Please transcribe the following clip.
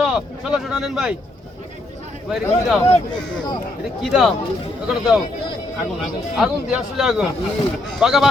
1600 টানেন ভাই। ভাই, এটা কি দাম? এটা কি দাম? এখন দাও আগুন দিয়ে আসলে আগুন পাকা।